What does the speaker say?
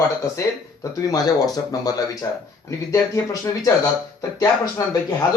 वाटत असेल तर तुम्ही माझ्या व्हॉट्सअप नंबरला विचारा. आणि विद्यार्थी हे प्रश्न विचारतात, तर त्या प्रश्नांपैकी हा जो